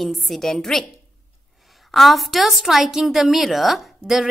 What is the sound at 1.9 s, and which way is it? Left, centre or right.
A woman's voice, centre.